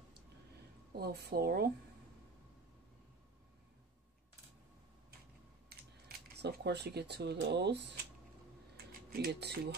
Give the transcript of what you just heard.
A little floral. So of course you get two of those. You get two